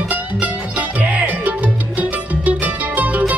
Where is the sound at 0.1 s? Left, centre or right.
Right.